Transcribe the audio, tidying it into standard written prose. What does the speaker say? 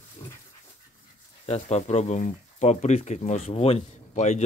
Сейчас попробуем попрыскать, может, вонь пойдет.